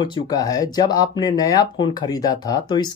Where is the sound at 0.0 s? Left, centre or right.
Centre.